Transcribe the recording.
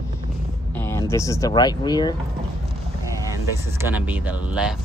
And this is the right rear, and this is gonna be the left.